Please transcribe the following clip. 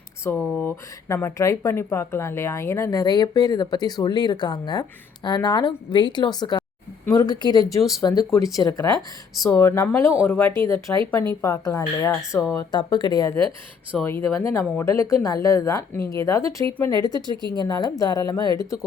So நம்ம try பண்ணி பார்க்கலாம் இல்லையா? ஏன்னா நிறைய பேர் இதை பற்றி சொல்லியிருக்காங்க. நானும் வெயிட் லாஸுக்காக முருங்கைக்கீரை ஜூஸ் வந்து குடிச்சிருக்கிறேன். ஸோ நம்மளும் ஒரு வாட்டி இதை ட்ரை பண்ணி பார்க்கலாம் இல்லையா? ஸோ தப்பு கிடையாது. ஸோ இது வந்து நம்ம உடலுக்கு நல்லது தான். நீங்கள் ஏதாவது ட்ரீட்மெண்ட் எடுத்துகிட்ருக்கீங்கனாலும் தாராளமாக எடுத்துக்கோ.